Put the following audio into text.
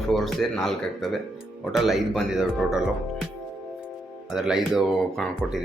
4 ಸೇರಿ 4 ಆಗ್ತವೆ. ಟೋಟಲ್ 5 ಬಂದಿದ್ದಾವೆ ಟೋಟಲು. ಅದರಲ್ಲಿ 5 ಕೊಟ್ಟಿದ್ದೀವಿ.